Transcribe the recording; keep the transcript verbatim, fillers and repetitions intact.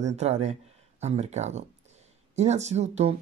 Entrare a mercato. Innanzitutto.